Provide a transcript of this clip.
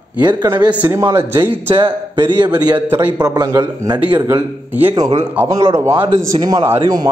ஏற்கனவே சினிமாவில் ஜெயிச்ச பெரிய பெரிய திரை பிரபலங்கள், நடிகர்கள், இயக்குநர்கள் அவங்களோட வாரிசு சினிமாவில் அறிமுகம்.